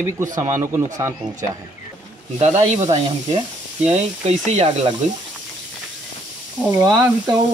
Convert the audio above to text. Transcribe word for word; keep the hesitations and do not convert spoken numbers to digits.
भी कुछ सामानों को नुकसान पहुंचा है। दादा ये बताइए हमके कि यहीं कैसे ही आग लग गई? अब आग तो।